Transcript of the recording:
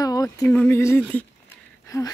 Ótima, minha gente.